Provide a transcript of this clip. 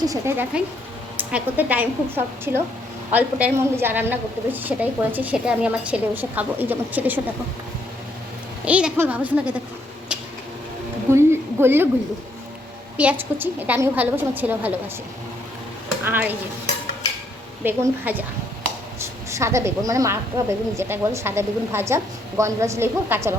সেটাই দেখাই। এক করতে টাইম খুব শর্ট ছিল, অল্প টাইম মধ্যে যা রান্না করতে পেরেছি সেটাই করেছি। সেটা আমি আমার ছেলে বসে খাবো। এই যে আমার ছেলে এসে দেখো, এই দেখো আমার বাবা সোনাকে দেখো, গোল্লু গুল্লু পেঁয়াজ কুচি, এটা আমিও ভালোবাসি, আমার ছেলেও ভালোবাসে। আর এই যে বেগুন ভাজা, সাদা বেগুন মানে মাখা বেগুন যেটা বলে, সাদা বেগুন ভাজা, গন্ধরাজ লেবু, কাঁচা লঙ্কা।